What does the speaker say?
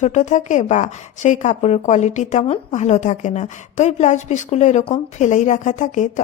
ছোট থাকে বা সেই কাপড়ের কোয়ালিটি তেমন ভালো থাকে না। তো এই ব্লাউজ পিসগুলো এরকম ফেলেই রাখা থাকে। তো।